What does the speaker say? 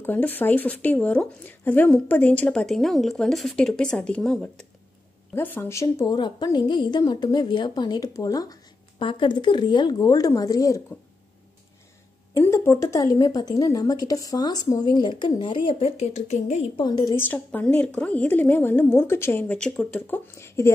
வந்து 550 வரும். அதுவே 30 இன்ச்சில் பார்த்தீங்கன்னா உங்களுக்கு வந்து 50 ருபீஸ் அதிகமாக வருது. ஃபங்க்ஷன் போகிறப்ப நீங்கள் இதை மட்டுமே வியர் பண்ணிட்டு போகலாம். பார்க்குறதுக்கு ரியல் கோல்டு மாதிரியே இருக்கும். இந்த பொட்டுத்தாலியுமே பார்த்தீங்கன்னா நம்மக்கிட்ட ஃபாஸ்ட் மூவிங்கில் இருக்குது. நிறைய பேர் கேட்டிருக்கீங்க. இப்போ வந்து ரீஸ்டாக் பண்ணியிருக்கிறோம். இதுலையுமே வந்து முறுக்கு செயின் வச்சு கொடுத்துருக்கோம். இது.